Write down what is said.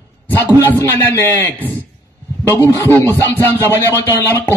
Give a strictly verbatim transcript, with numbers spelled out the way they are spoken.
Sakhula singana next. Bekubuhlungu sometimes abanye abantwana labagqoka.